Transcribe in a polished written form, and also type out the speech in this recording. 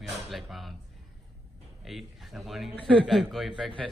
Me up like around 8 in the morning so I could go eat breakfast.